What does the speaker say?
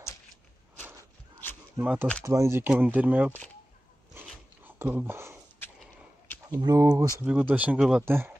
माता सतवानी जी के मंदिर में। अब तो अब लोगों को सभी को दर्शन करवाते हैं।